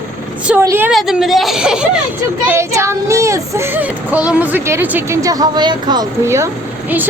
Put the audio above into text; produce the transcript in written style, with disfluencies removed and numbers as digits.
Söyleyemedim bile. Çok heyecanlıyız. Kolumuzu geri çekince havaya kalkıyor.